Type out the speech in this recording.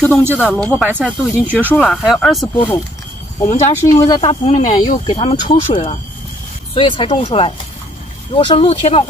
秋冬季的萝卜白菜都已经绝收了，还要二次播种。我们家是因为在大棚里面又给他们抽水了，所以才种出来。如果是露天的话，